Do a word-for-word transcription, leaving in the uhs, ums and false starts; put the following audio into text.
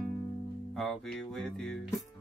I'll be with you.